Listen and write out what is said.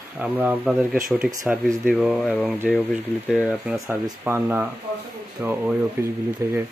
আমরা আপনাদেরকে সঠিক সার্ভিস দিব এবং যে অফিসগুলিতে আপনারা সার্ভিস পান না, তো ওই অফিসগুলি থেকে।